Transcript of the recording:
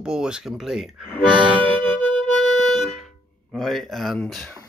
Ball is complete. Right, and